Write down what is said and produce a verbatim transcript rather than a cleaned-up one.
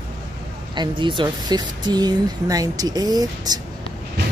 And these are fifteen ninety-eight.